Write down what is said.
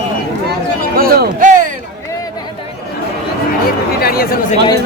কত?